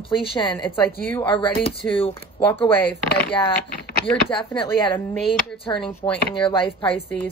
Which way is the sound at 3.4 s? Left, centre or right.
Centre.